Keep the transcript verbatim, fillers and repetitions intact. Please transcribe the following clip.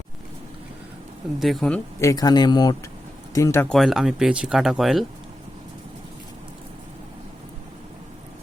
দেখুন, এখানে মোট তিনটা কয়েল আমি পেয়েছি, কাটা কয়েল।